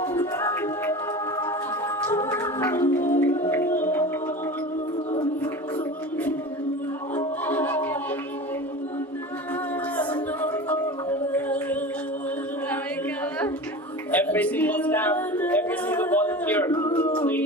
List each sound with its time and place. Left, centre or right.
0.0 s music: centre
2.0 s music: centre
5.1 s music: centre
7.2 s music: centre
10.4 s singing: centre
14.1 s singing: centre